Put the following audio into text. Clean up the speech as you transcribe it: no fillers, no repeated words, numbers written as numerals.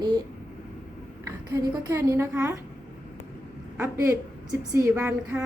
นี้ แค่นี้ก็แค่นี้นะคะ อัปเดต 14 วันค่ะ